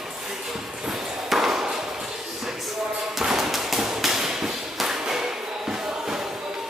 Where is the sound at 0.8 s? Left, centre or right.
Centre.